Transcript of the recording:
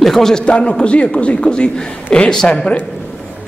Le cose stanno così e così, così, e sempre.